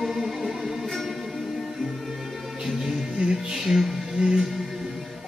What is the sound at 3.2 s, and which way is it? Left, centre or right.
Music, right.